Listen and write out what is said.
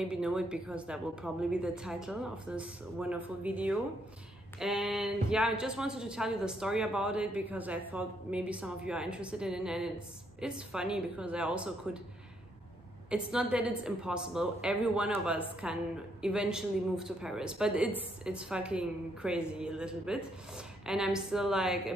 Maybe know it because that will probably be the title of this wonderful video. And yeah, I just wanted to tell you the story about it because I thought maybe some of you are interested in it, and it's funny because I also could, it's not that it's impossible, every one of us can eventually move to Paris, but it's fucking crazy a little bit, and I'm still like a